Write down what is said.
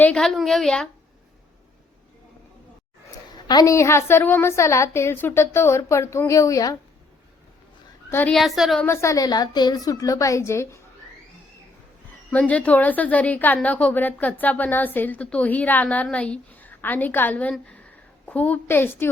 ते घालून घेऊया आणि हा सर्व मसाला तेल सुटत तोवर परतून घेऊया. तर या सर्व मसाल्याला तेल सुटलं पाहिजे, म्हणजे थोडंसं जरी कांदा खोबऱ्यात कच्चापणा असेल तर तोही राहणार नाही आणि कालवण खूप टेस्टी.